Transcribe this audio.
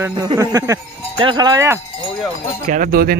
चल खड़ा हो जा। हो गया, हो गया। कह रहा 2 दिन।